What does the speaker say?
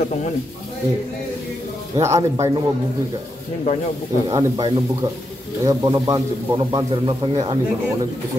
Tongmani. Ani bai no bo bukha. Nini bai no bukha. Ani bai no bukha. Bono bancherna thangwi ani bono onek kisa.